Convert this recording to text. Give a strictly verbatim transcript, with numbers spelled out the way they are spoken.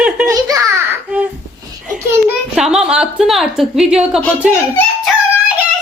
Bir daha. İkinci Tamam, attın artık. Videoyu kapatıyorum.